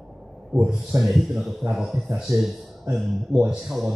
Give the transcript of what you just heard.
wrth sgwennu, hyd yn oed wrth drafod pethau sydd yn loes calon.